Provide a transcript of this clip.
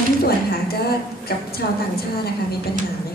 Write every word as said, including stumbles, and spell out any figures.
พี่ต่วนค่ะก็กับชาวต่างชาตินะคะมีปัญหาไหม